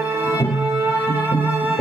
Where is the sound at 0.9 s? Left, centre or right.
Right.